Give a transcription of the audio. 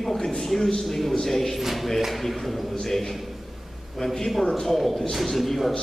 People confuse legalization with decriminalization. When people are told this is a New York